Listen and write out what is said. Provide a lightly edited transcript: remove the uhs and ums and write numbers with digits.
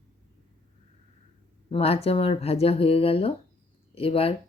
মাছ আমার ভাজা হয়ে গেল। এবার